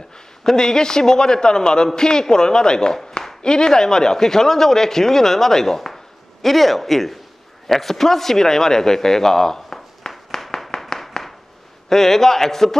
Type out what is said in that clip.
근데 이게 15가 됐다는 말은 p equal 얼마다 이거? 1이다 이 말이야. 그 결론적으로 얘 기울기는 얼마다 이거? 1이에요. 1. x 플러스 10이라 이 말이야. 그러니까 얘가 x.